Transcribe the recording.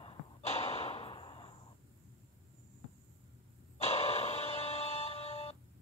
(no speech)